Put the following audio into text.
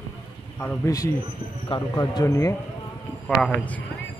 আরও বেশি কারুকার্য নিয়ে করা হয়েছে।